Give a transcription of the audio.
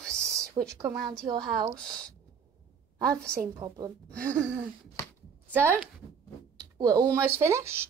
Which come round to your house. I have the same problem. So, we're almost finished.